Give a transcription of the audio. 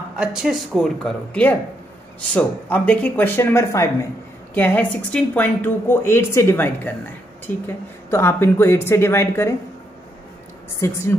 अच्छे स्कोर करो। क्लियर? सो अब देखिए क्वेश्चन नंबर 5 में क्या है, 16.2 को 8 से डिवाइड करना है, ठीक है। तो आप इनको 8 से डिवाइड करें, 16।